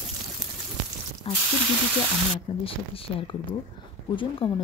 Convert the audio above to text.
আজকের ভিডিওতে আমি আপনাদের সাথে শেয়ার করব ওজন কমানোর।